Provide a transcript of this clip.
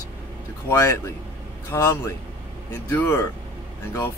to quietly, calmly endure and go